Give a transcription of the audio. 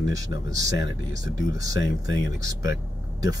Definition of insanity is to do the same thing and expect different.